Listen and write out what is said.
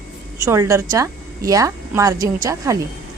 शोल्डरच्या या मार्जिनच्या खाली.